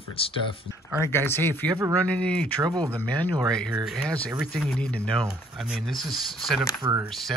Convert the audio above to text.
Different stuff. All right, guys, hey, if you ever run into any trouble, the manual right here, it has everything you need to know. I mean, this is set up for